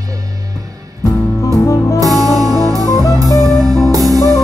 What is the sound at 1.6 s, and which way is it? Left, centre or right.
Music, left.